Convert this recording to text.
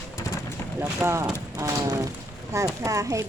แล้วก็ ถ้าให้